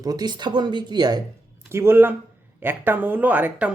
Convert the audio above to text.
প্রতিস্থাপন বিক্রিয়ায় কি বললাম, একটা মৌল আরেকটা।